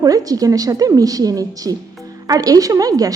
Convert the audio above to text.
করে চিকেনের সাথে মিশিয়ে নিচ্ছি। আর এই সময় গ্যাস।